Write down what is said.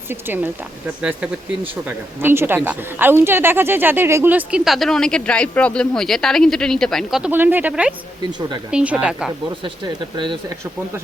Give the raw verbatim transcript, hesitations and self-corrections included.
Sixty এমএলটা। এটা price থাকবে তিনশো টাকা। তিনশো টাকা। আর উইন্টারে দেখা যায় যাদের রেগুলার স্কিন, তাদের অনেকে ড্রাই প্রবলেম হয়ে যায়, তারা কিন্তু এটা নিতে পারেন। কত বলেন ভাই এটা প্রাইস? তিনশো টাকা। আর তিনশো টাকা। এটা বড় সাইজটা, এটা প্রাইস হচ্ছে একশো পঞ্চাশ।